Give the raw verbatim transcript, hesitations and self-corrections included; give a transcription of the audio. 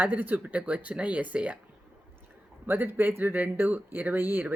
మాదిరి చూపుటకు వచ్చిన యేసయ్య. మొదటి పేతురు రెండు ఇరవై ఇరవై.